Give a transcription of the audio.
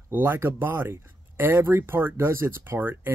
Like a body, every part does its part.